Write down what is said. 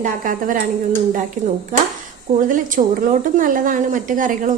ഉണ്ടാക്കാത്തവരാണെങ്കിൽ ഒന്ന് ഉണ്ടാക്കി നോക്കുക. കൂടുതൽ ചോറിലോട്ടും നല്ലതാണ്, മറ്റു കറികളും.